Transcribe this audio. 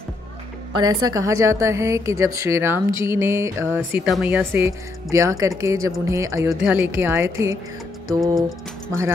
और ऐसा कहा जाता है कि जब श्री राम जी ने सीता मैया से ब्याह करके जब उन्हें अयोध्या लेके आए थे तो महाराज।